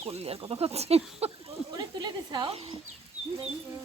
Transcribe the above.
করলি আর কথা করছি। ওরে তুলে দিছাও।